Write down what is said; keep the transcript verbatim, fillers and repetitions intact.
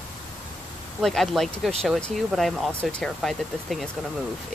Like, I'd like to go show it to you, but I'm also terrified that this thing is gonna move.